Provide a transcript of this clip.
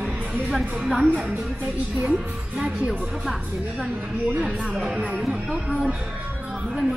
Mỹ Vân cũng đón nhận những cái ý kiến đa chiều của các bạn để Mỹ Vân muốn là làm một ngày một tốt hơn. Mỹ Vân muốn.